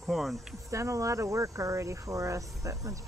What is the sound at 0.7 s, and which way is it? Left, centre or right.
Speech, right.